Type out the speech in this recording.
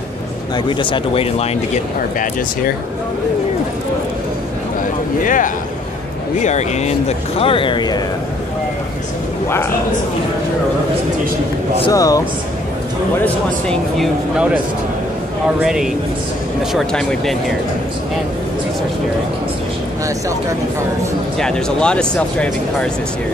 Like, we just had to wait in line to get our badges here. But yeah, we are in the car area. Wow. So, what is one thing you've noticed already in the short time we've been here? And research, Derek. Self-driving cars. Yeah, there's a lot of self-driving cars this year.